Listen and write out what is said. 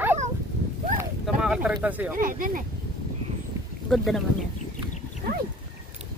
Ito mga kaltaring tansi, oh. Dine, dine. Ganda naman yan. Ay!